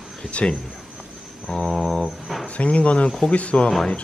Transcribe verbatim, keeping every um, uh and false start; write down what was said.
개체입니다. 어, 생긴 거는 코기스와 많이